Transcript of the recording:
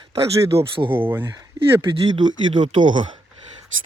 Так же і до обслуговування. І я підійду і до того.